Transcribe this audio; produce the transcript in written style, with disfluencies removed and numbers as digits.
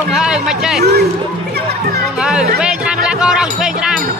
ហើយមិនចេះហើយវែងឆ្នាំឡាករងវែងឆ្នាំ។